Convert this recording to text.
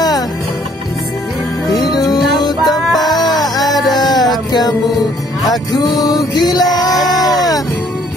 Hidup tanpa ada kamu, aku gila.